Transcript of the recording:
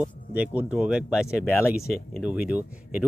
যে ক'ত ড্ৰবেক পাইছে, বেয়া লাগিছে এইটো ভিডিঅ' এইটো।